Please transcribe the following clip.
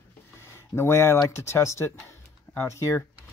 And the way I like to test it out here